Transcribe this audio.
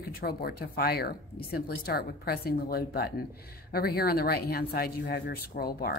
Control board to fire, you simply start with pressing the load button. Over here on the right hand side, you have your scroll bar.